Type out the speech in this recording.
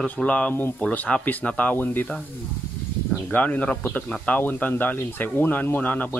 So laen mo, pulos hapis na tawen ditan. Anggano inarapetek na tawen tan dalin, say unaan mo, nanapen.